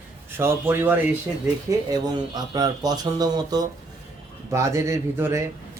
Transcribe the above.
সপরিবারে এসে দেখে এবং আপনার পছন্দ মতো বাজেটের ভিতরে।